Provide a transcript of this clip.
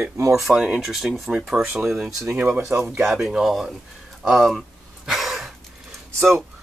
More fun and interesting for me personally than sitting here by myself gabbing on. So.